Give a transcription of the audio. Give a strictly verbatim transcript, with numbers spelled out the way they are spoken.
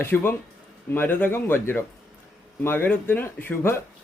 അശുഭം മരതകം, വജ്രം. മകരത്തിന് ശുഭ.